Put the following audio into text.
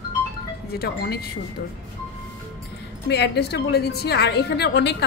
যেটা অনেক সুন্দর। আমি অ্যাড্রেসটা বলে দিচ্ছি। আর এখানে অনেক।